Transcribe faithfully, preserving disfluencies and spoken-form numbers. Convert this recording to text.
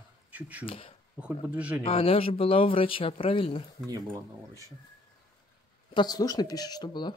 Чуть-чуть. Ну, хоть бы движение. А она же была у врача, правильно? Не было она у врача. Подслушно пишет, что была.